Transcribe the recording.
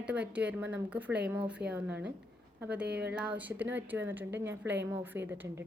വറ്റി വരുമ്പോൾ നമുക്ക് ഫ്ലെയിം ഓഫ് ചെയ്യാവുന്നതാണ്. അപ്പോൾ അതേ വെള്ളം ആവശ്യത്തിന് വറ്റി വന്നിട്ടുണ്ട്. ഞാൻ ഫ്ലെയിം ഓഫ് ചെയ്തിട്ടുണ്ട്.